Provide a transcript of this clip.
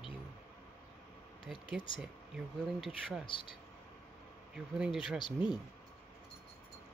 You that gets it. You're willing to trust. You're willing to trust me.